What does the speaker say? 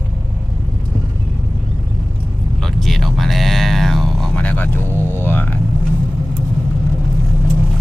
รถเกตออกมาแล้ว ออกมาแล้วก็จวด